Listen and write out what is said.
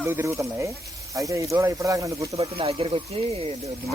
తిరుగుతున్నాయి. అయితే ఈ దూడ ఇప్పటిదాకా నన్ను గుర్తుపట్టి నా దగ్గరికి వచ్చి.